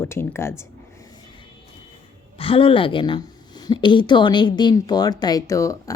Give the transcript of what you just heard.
কঠিন কাজ, ভালো লাগে না। এই তো অনেক দিন পর, তাই তো।